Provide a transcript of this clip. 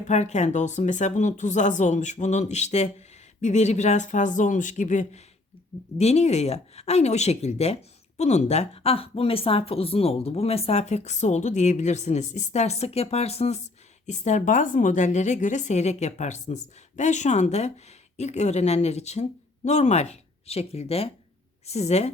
Yaparken de olsun. Mesela bunun tuzu az olmuş, bunun işte biberi biraz fazla olmuş gibi deniyor ya. Aynı o şekilde bunun da ah bu mesafe uzun oldu, bu mesafe kısa oldu diyebilirsiniz. İster sık yaparsınız, ister bazı modellere göre seyrek yaparsınız. Ben şu anda ilk öğrenenler için normal şekilde size.